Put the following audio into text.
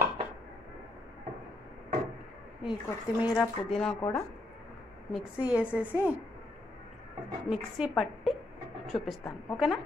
ఈ కొత్తిమీర పుదీనా కూడా మిక్సీ వేసేసి మిక్సీ పట్టి చూపిస్తాను, ఓకేనా?